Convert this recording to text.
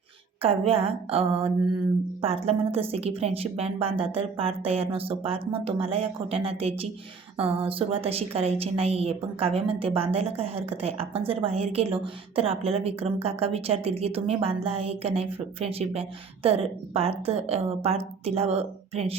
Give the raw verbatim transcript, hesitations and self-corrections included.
काव्या पार्थला म्हणत असते की फ्रेंडशिप बँड बांधा, तर पार्थ तयार नसतो. पार्थ म्हणतो, मला या खोट्या नात्याची सुरुवात अशी करायची नाही आहे. पण काव्या म्हणते, बांधायला काय हरकत आहे, आपण जर बाहेर गेलो तर आपल्याला विक्रम काका विचारतील की तुम्ही बांधला आहे का नाही फ्रेंडशिप बँड. तर पार्थ पार्थ तिला फ्रेंडशिप.